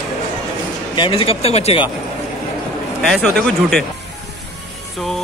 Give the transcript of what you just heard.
कैमरे से कब तक बचेगा? ऐसे होते कुछ झूठे। सो।